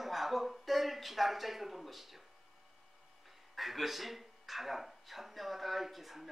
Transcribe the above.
하고 때를 기다리자 이걸 보는 것이죠. 그것이 가장 현명하다 이렇게 설명.